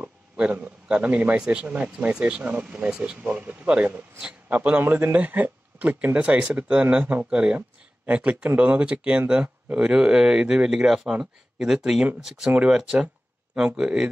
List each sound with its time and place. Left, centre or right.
0.4 s a man's voice: right
1.4 s speech: right
1.7 s a man's voice: right
4.8 s a man's voice: right
5.1 s a man's voice: right
7.2 s speech: right
8.1 s a man's voice: right; by 12.4 s centre
12.4 s speech: right